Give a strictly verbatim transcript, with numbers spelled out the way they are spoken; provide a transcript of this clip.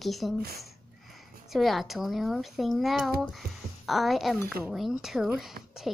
Things. So yeah, I told you everything. Now I am going to take.